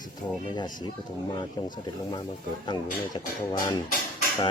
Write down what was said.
สุโธแม่ย่าศรีปทุมมาจงเสด็จลงมาบังเกิดตั้งอยู่ในจักรวาล